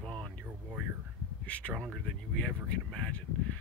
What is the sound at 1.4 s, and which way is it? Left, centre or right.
Speech, left.